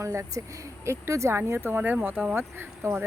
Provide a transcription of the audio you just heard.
লাগছে একটু জানিও তোমাদের মতামত। তোমাদের।